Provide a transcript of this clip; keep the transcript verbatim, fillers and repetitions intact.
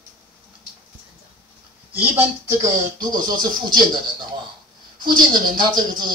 一般这个如果说是复健的人的话，复健的人他这个是。